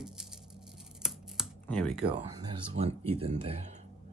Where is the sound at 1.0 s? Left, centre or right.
Centre.